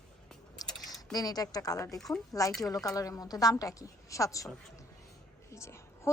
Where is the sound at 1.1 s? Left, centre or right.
Left.